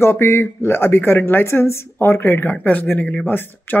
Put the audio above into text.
Copy, अभी current licence और credit card पैसे देने के लिए, बस।